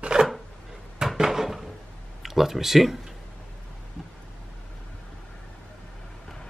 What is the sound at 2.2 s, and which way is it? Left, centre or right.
Speech, centre.